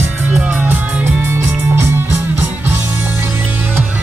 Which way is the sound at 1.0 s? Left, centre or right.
Right.